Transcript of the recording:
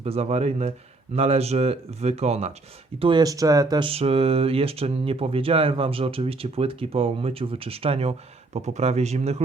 Bezawaryjny należy wykonać. I tu jeszcze też jeszcze nie powiedziałem Wam, że oczywiście płytki po umyciu, wyczyszczeniu, po poprawie zimnych